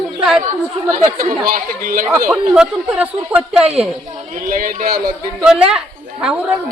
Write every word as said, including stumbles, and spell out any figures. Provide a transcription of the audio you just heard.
কোনো সময় দেখছি না, এখন নতুন করে সুর করতে আইয়ে তাহলে ঠাকুরের।